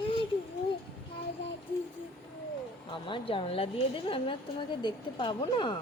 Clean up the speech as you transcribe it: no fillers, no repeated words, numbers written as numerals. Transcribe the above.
আমার জানলা দিয়ে দেবে, আমি আর তোমাকে দেখতে পাবো না।